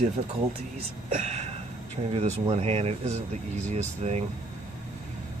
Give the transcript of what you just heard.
Difficulties. Trying to do this one-handed isn't the easiest thing.